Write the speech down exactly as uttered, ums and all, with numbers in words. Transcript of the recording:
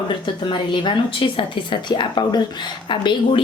Powder તો તમારે લેવાનો છે, સાથે સાથે આ પાવડર, આ બે ગોળી.